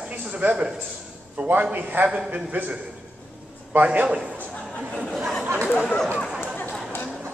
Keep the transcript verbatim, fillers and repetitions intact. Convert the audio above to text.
Pieces of evidence for why we haven't been visited by aliens.